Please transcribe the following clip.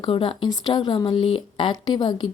ಗೌಡ ಇನ್ಸ್ಟಾಗ್ರಾಮಲ್ಲಿ ಆಕ್ಟಿವ್ ಆಗಿದ್ದು.